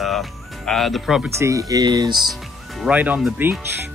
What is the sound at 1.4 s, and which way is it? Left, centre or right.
Speech, right.